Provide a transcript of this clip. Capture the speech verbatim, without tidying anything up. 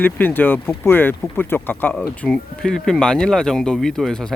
필리핀 저 북부에 북부 쪽 가까 중 필리핀 마닐라 정도 위도에서.